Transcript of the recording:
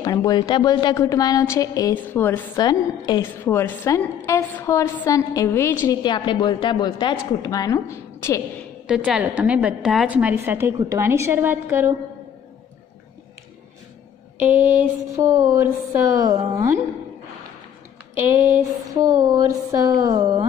પણ બોલતા બોલતા ઘૂંટવાનો છે. S for sun, S for sun, S for sun, એવી જ રીતે આપણે બોલતા બોલતા જ ઘૂંટવાનું છે. તો ચાલો, તમે બધા જ મારી સાથે ઘૂંટવાની શરૂઆત કરો. S for sun, S for sun.